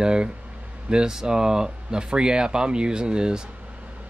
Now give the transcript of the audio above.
This the free app I'm using is